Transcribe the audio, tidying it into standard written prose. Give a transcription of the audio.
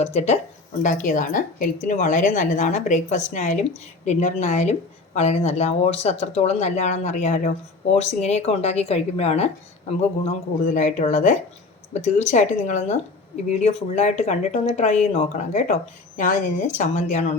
ചേർത്തിട്ട് ഉണ്ടാക്കിയതാണ്. ഹെൽത്തിന് വളരെ നല്ലതാണ്. ബ്രേക്ക്ഫാസ്റ്റിനായാലും ഡിന്നറിനായാലും വളരെ നല്ല. ഓട്സ് അത്രത്തോളം നല്ലതാണെന്നറിയാമല്ലോ. ഓട്സ് ഇങ്ങനെയൊക്കെ ഉണ്ടാക്കി കഴിക്കുമ്പോഴാണ് നമുക്ക് ഗുണം കൂടുതലായിട്ടുള്ളത്. അപ്പോൾ തീർച്ചയായിട്ടും നിങ്ങളൊന്ന് ഈ വീഡിയോ ഫുള്ളായിട്ട് കണ്ടിട്ടൊന്ന് ട്രൈ ചെയ്ത് നോക്കണം കേട്ടോ. ഞാൻ ഇന്ന് ചമ്മന്തിയാണ്.